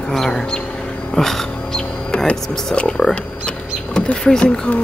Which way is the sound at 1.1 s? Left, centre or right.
Centre.